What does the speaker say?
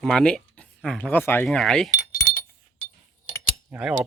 ประมาณนี้แล้วก็ใส่หงาย หงายออก